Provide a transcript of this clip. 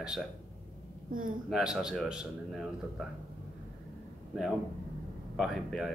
Näissä asioissa, niin ne on pahimpia.